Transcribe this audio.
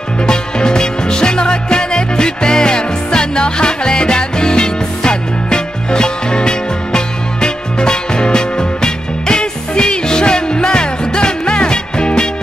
Je ne reconnais plus personne en Harley Davidson. Et si je meurs demain?